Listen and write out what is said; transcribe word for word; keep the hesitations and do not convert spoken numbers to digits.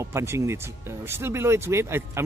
Punching its uh, still below its weight. I, I'm